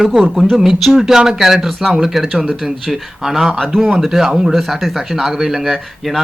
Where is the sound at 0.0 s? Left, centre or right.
Centre.